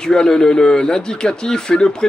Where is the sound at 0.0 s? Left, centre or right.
Centre.